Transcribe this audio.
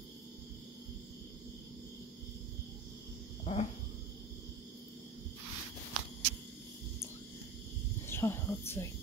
It looks like.